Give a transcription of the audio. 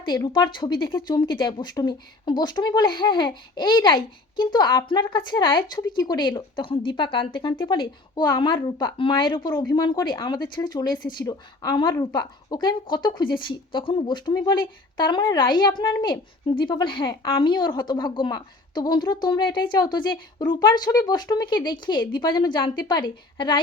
রূপার ছবি দেখে চমকে যায় বষ্টমী। বষ্টমী বলে, হ্যাঁ হ্যাঁ এই রায়, কিন্তু আপনার কাছে রায়ের ছবি কি করে এলো? তখন দীপা কাঁদতে কাঁদতে বলে, ও আমার রূপা, মায়ের ওপর অভিমান করে আমাদের ছেড়ে চলে এসেছিল, আমার রূপা, ওকে আমি কত খুঁজেছি। তখন বষ্টমী বলে, তার মানে রাই আপনার মেয়ে? দীপা বলে, হ্যাঁ আমি ওর হতভাগ্য মা। তো বন্ধুরা, তোমরা এটাই চাও তো যে রূপার ছবি বষ্টমীকে দেখিয়ে দীপা যেন জানতে পারে রাই।